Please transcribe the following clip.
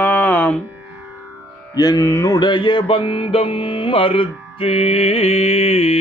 என்னுடைய பந்தம் அறுத்து.